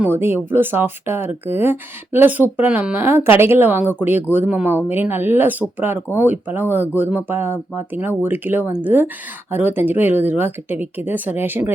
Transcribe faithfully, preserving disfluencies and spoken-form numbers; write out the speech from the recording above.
போது எவ்வளோ சாஃப்டாக இருக்குது. நல்லா சூப்பராக நம்ம கடைகளில் வாங்கக்கூடிய கோதுமை மாவு மாரி நல்லா சூப்பராக இருக்கும். இப்போல்லாம் கோதுமை பா பார்த்திங்கன்னா ஒரு கிலோ வந்து அறுபத்தஞ்சி ரூபா, எழுபது ரூபா கிட்டே விற்கிது. ஸோ ரேஷன் கடை.